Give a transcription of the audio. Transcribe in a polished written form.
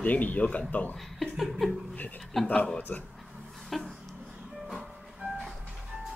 邻里有感动，因他活着。